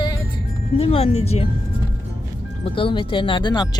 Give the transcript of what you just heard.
Değil mi anneciğim? Bakalım veterinerde ne yapacak?